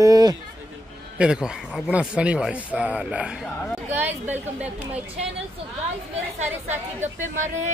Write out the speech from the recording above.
ये देखो अपना सनी भाई साला। Guys welcome back to my channel. So guys मेरे सारे साथी गप्पे मार रहे हैं।